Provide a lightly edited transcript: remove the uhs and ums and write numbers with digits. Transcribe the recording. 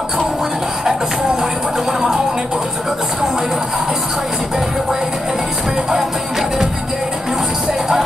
Cool with it, at the fool with it. Went to one of my own neighborhoods and built a school in it. It's crazy, baby, the way the 80s made me. I think about every day that music saved me.